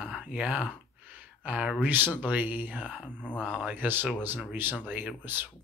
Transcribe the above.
Yeah. Recently, well, I guess it wasn't recently, it was